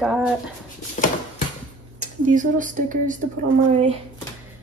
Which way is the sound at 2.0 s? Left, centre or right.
Right.